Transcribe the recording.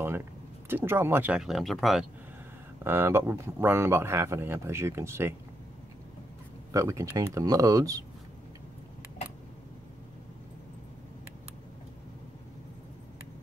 On it. Didn't draw much actually, I'm surprised. But we're running about half an amp, as you can see. But we can change the modes.